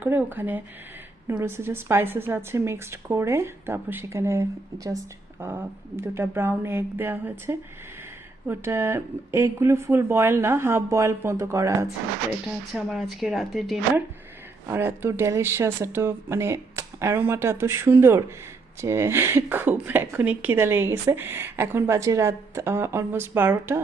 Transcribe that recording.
করে ওখানে নুডলসের যে স্পাইসেস আছে মিক্সড করে তারপর সেখানে জাস্ট দুটা ব্রাউন এগ দেওয়া হয়েছে। ওটা এগগুলো ফুল বয়েল না, হাফ বয়েল পর্যন্ত করা আছে। তো এটা হচ্ছে আমার আজকে রাতের ডিনার। আর এত ডেলিশিয়াস, এত মানে অ্যারোমাটা এত সুন্দর যে খুব এখনই খিদা লেগে গেছে। এখন বাজে রাত অলমোস্ট 12টা।